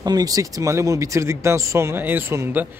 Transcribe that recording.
Ama yüksek ihtimalle bunu bitirdikten sonra en sonunda.